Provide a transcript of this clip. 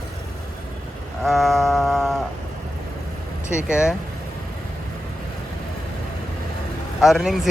ठीक आहे. अर्निंग.